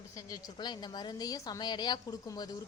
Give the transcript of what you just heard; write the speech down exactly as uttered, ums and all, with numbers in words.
செஞ்சு வச்சிருக்கோம். இந்த மருந்தையும் சம எடையாக கொடுக்கும்போது.